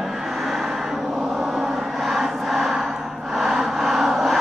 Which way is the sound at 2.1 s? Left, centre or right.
Centre.